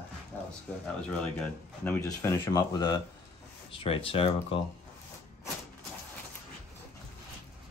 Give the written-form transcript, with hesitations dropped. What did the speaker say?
That was good. That was really good. And then we just finish them up with a straight cervical.